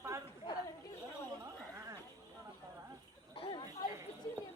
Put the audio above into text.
பாடுறதுக்கு.